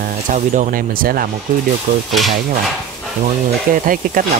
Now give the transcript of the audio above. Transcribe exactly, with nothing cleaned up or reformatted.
Sau video này mình sẽ làm một cái video cụ, cụ thể nha bạn. Thì mọi người cái thấy cái cách làm.